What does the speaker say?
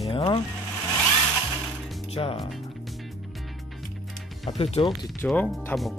자, 앞에 쪽, 뒤쪽 다 벗고.